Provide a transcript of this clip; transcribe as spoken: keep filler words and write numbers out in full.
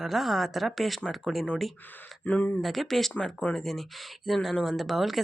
ಆ ಥರ ಪೇಸ್ಟ್ ಮಾಡ್ಕೊಳ್ಳಿ. ನೋಡಿ, ನುಣ್ಣಗೆ ಪೇಸ್ಟ್ ಮಾಡ್ಕೊಂಡಿದ್ದೀನಿ. ಇದನ್ನು ನಾನು ಒಂದು ಬೌಲ್ಗೆ.